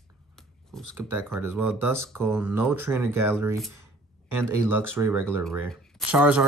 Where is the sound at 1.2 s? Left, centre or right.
Centre.